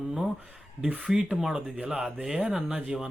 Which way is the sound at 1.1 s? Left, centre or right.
Centre.